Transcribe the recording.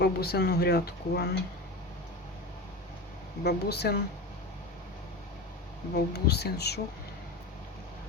Бабусину грядку. А ну. Бабусин. Бабусин що?